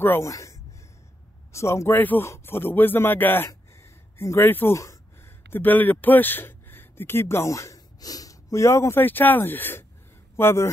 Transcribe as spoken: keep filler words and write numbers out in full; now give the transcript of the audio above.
Growing. So I'm grateful for the wisdom I got and grateful the ability to push, to keep going. We all gonna face challenges, whether